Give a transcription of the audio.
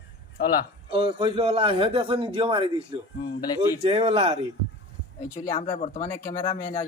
OLA. ও কইছিল OLA, হে দেখছো নিজেও মারি দিছিল। ও যে ওলা আরে। অ্যাকচুয়ালি আমরা বর্তমানে ক্যামেরাম্যান।